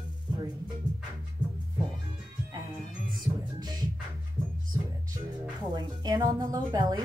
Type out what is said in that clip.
3, 4, and switch, switch. Pulling in on the low belly.